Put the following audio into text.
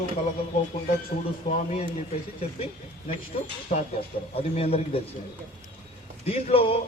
కలగకోకుండా చూడు స్వామి అని చెప్పేసి చెప్పి నెక్స్ట్ స్టార్ట్ చేస్తారు. అది మీ అందరికీ తెలిసింది. దీంట్లో.